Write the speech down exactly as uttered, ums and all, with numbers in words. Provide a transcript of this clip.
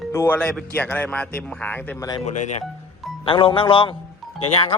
ดูอะไรไปเกียกอะไรมาเต็มหางเต็มอะไรหมดเลยเนี่ย นั่งลงนั่งลงอย่ายางครับ